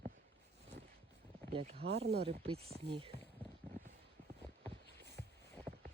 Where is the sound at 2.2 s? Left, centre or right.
Right.